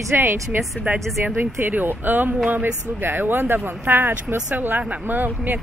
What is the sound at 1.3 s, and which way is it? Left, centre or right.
Speech, right.